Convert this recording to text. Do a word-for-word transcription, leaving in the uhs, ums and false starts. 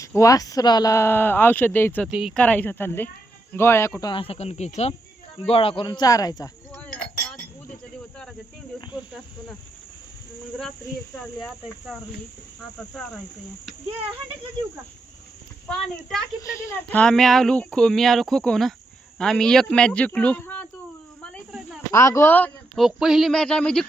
वासराला औषध द्यायचं, ते करायचं चालले. गोळ्या कुठून असा कणकीचं गोळा करून चारायचा. गोळ्या आज उद्याच्या दिवस चारायच्या, तीन दिवस कोर्स असतो ना. मग रात्री एक चारली, आता एक चारली, आता चारायचं या. दे हांड्यातलं देऊ का पाणी टाकीतलं देणार. हा, मी आलो खो मी आलो खो खो ना, आम्ही एक मॅच जिंकलो. हा, तू मला इकडे नाही. अगं हो, पहिली मॅच आम्ही.